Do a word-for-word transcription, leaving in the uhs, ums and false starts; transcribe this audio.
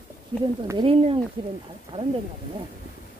길은 또 내리는 길은 다, 다른 데인가 보네.